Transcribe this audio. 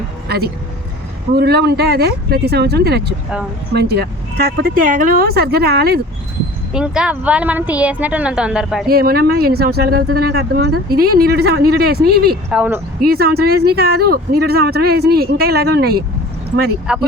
అది ఊరిలో ఉంటే అదే ప్రతి సంవత్సరం తినచ్చు మంచిగా. కాకపోతే తేగలు సరిగ్గా రాలేదు. ఇంకా అవ్వాలి, మనం తీయేసినట్టు ఉన్నాం తొందరపడి. ఏమోనమ్మా ఎన్ని సంవత్సరాలు అవుతుందో నాకు అర్థమవుతుంది. ఇది నిరుడు వేసినవి ఇవి. అవును, ఈ సంవత్సరం వేసినవి కాదు, నిరుడు సంవత్సరం వేసినవి ఇంకా ఇలాగే ఉన్నాయి మరి. అప్పుడు.